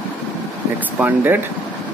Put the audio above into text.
Expanded.